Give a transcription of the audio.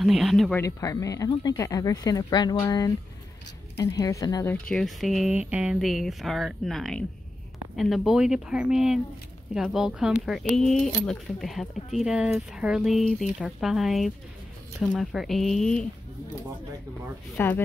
On the underwear department, I don't think I ever seen a friend one. And here's another Juicy, and these are 9. In the boy department, we got Volcom for 8. It looks like they have Adidas, Hurley. These are 5. Puma for 8. 7.